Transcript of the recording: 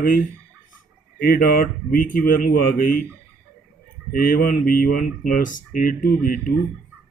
गई। ए dot B की value आ गई a1 b1 plus a2 b2।